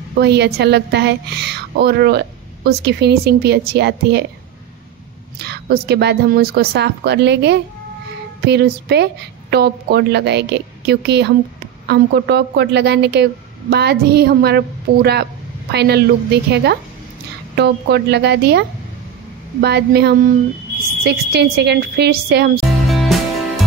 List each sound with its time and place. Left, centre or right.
0.2 s a woman's voice: right
5.4 s a woman's voice: right
22.7 s music: centre